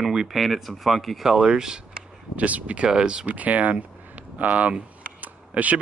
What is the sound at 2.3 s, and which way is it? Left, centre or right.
Speech, right.